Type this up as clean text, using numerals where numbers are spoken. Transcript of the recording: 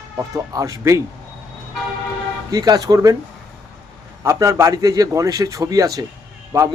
অর্থ আসবেই। কি কাজ করবেন? আপনার বাড়িতে যে গণেশের ছবি আছে বা